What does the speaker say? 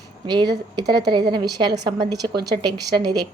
ఇతరత్ర ఏదైనా విషయాలకు సంబంధించి కొంచెం టెన్షన్ అనేది.